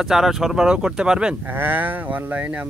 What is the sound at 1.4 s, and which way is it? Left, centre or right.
A man's voice, right.